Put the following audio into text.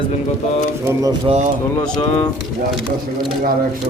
আসবেন কত? 1600। 1600। যাক, দর্শকের লেগে আর 100।